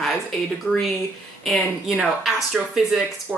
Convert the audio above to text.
Has a degree in, you know, astrophysics or